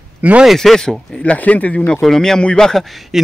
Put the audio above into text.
No es eso, la gente de una economía muy baja y